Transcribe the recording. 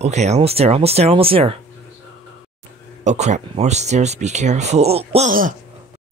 Okay, almost there, almost there, almost there. Oh crap, more stairs, be careful. Whoa!